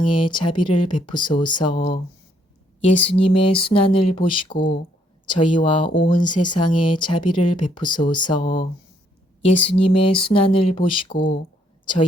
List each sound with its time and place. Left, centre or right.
0.0 s speech: centre
3.2 s a sound: centre
5.2 s speech: centre